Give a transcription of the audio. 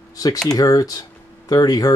60 hertz, 30